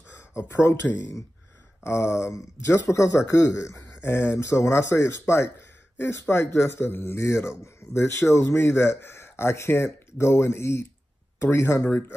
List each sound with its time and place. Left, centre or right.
0.4 s a man's voice: left
1.8 s a man's voice: left